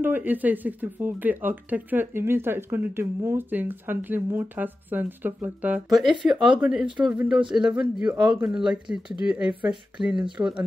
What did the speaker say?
Though it's a 64-bit architecture, it means that it's going to do more things, handling more tasks and stuff like that. But if you are going to install Windows 11, you are going to likely to do a fresh clean install and